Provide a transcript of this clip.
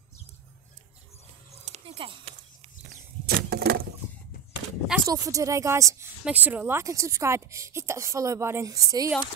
Okay. That's all for today, guys. Make sure to like and subscribe. Hit that follow button. See ya.